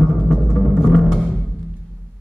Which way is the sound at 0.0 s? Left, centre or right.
Centre.